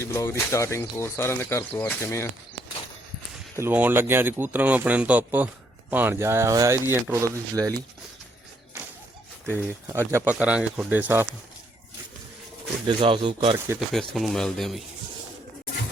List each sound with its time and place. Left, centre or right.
0.0 s speech: centre
3.6 s speech: centre
9.5 s speech: centre
13.0 s speech: right
13.7 s speech: centre